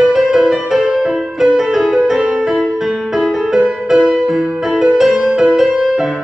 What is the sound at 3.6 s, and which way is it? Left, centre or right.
Music, centre.